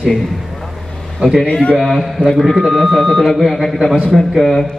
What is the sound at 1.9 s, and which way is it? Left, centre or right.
Speech, centre.